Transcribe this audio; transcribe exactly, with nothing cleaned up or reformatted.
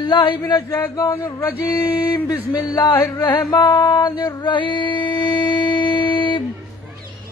बिस्मिल्लाहिर्रहमानिर्रहीम।